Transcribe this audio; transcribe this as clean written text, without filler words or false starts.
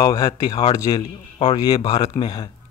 है तिहाड़ जेल और ये भारत में है।